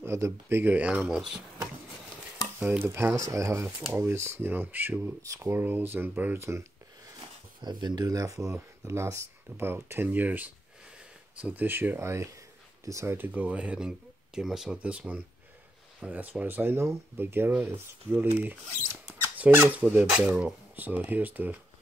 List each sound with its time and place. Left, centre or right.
0.0 s speech: right; by 1.4 s centre
2.8 s speech: right
3.2 s speech: right
5.2 s speech: right
7.2 s speech: right
8.5 s speech: right
12.0 s speech: right
13.3 s speech: centre
20.1 s speech: centre